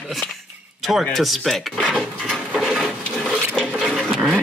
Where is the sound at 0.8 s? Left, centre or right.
Centre.